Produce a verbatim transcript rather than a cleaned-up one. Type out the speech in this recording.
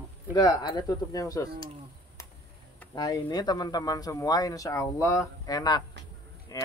Enggak, ada tutupnya khusus. Hmm. Nah, ini teman-teman semua insya Allah enak.